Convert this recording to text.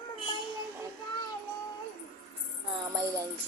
ആ മൈലാഞ്ചി.